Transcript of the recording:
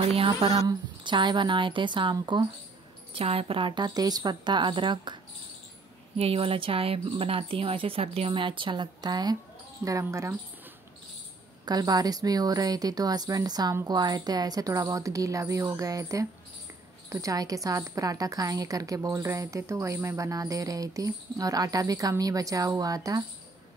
और यहाँ पर हम चाय बनाए थे शाम को, चाय पराठा, तेज़ पत्ता, अदरक, यही वाला चाय बनाती हूँ। ऐसे सर्दियों में अच्छा लगता है गरम गरम। कल बारिश भी हो रही थी तो हस्बैंड शाम को आए थे, ऐसे थोड़ा बहुत गीला भी हो गए थे, तो चाय के साथ पराठा खाएंगे करके बोल रहे थे, तो वही मैं बना दे रही थी। और आटा भी कम ही बचा हुआ था।